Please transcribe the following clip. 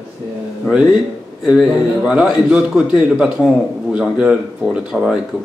Oui, et voilà. Et de l'autre côté, le patron vous engueule pour le travail que